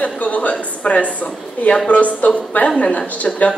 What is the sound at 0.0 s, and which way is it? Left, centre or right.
A woman's voice, left.